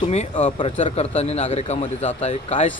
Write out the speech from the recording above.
तुम्ही प्रचार करताना नागरिकांमध्ये जात आहे, काय?